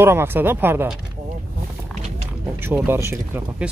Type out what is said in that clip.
Мақсадам парда. Чор дараш электропакет.